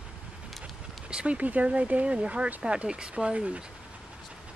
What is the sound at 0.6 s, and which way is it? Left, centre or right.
Speech, right.